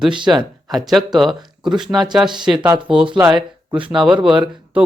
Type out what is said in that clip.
दुष्यंत हा चक्क कृष्णाच्या शेतात पोहोचलाय. कृष्णाबरोबर तो.